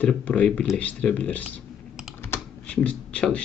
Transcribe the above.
Burayı birleştirebiliriz. Şimdi çalış.